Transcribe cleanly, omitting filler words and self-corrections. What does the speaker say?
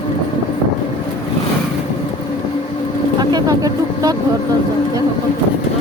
ফাঁকে ফাঁকে টুকটাক ঘর দরজা, দেখো কত।